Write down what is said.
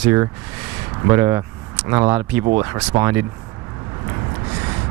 Here, but not a lot of people responded.